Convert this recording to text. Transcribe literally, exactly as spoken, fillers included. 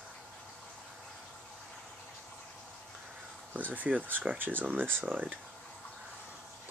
There's a few other scratches on this side.